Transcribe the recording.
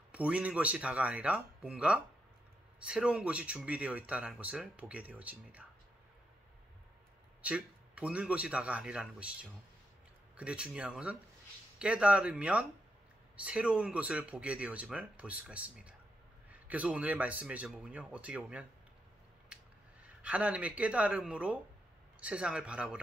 보이는 것이 다가 아니라 뭔가 새로운 것이 준비되어 있다는 것을 보게 되어집니다. 즉, 보는 것이 다가 아니라는 것이죠. 근데 중요한 것은 깨달으면 새로운 것을 보게 되어짐을 볼 수가 있습니다. 그래서 오늘의 말씀의 제목은요, 어떻게 보면 하나님의 깨달음으로 세상을 바라보라.